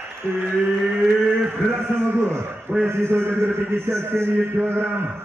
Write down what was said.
И в красном углу боец весовой категории 57 килограмм.